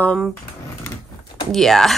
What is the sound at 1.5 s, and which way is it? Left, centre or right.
Speech, centre.